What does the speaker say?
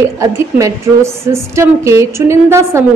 अधिक metro system के चुनिंदा समूह।